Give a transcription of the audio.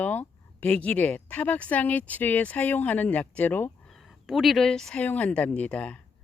백일해 타박상의 치료에 사용하는 약재로 뿌리를 사용한답니다.